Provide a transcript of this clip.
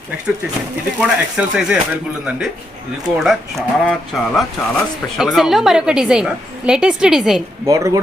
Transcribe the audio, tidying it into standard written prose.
Next వచ్చేసి ఇది కూడా ఎక్సెల్ సైజే అవైలబుల్ ఉందండి. ఇది కూడా చాలా చాలా చాలా స్పెషల్ గా. ఎక్సెల్ లో మరొక design, latest design. Border కూడా.